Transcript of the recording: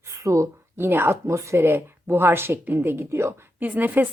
Su yine atmosfere buhar şeklinde gidiyor. Biz nefes